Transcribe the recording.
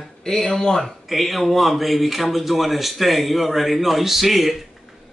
8-1. 8-1, baby. Kemba's doing his thing. You already know. You see it.